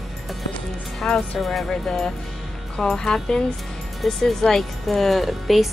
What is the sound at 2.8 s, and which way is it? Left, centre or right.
A woman's voice, centre.